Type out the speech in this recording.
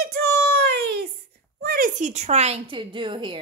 Toys! What is he trying to do here?